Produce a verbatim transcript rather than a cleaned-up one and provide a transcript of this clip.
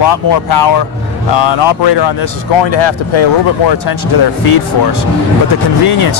Lot more power. Uh, an operator on this is going to have to pay a little bit more attention to their feed force, but the convenience.